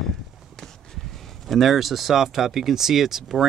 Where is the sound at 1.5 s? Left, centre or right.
Centre.